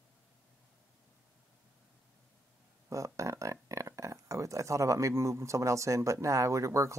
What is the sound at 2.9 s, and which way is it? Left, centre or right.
Speech, right.